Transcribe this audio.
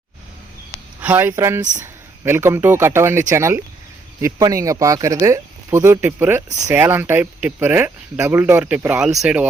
Hi friends, welcome to Kattavandi channel. இப்போ நீங்கள் பார்க்குறது புது tipper, Salem type tipper, double door tipper, all side.